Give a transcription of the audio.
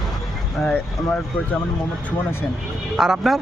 আমার পরিচয়, আমার মোহাম্মদ সুমন হোসেন। আর আপনার?